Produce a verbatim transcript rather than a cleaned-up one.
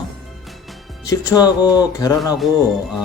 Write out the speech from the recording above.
식초하고 계란하고.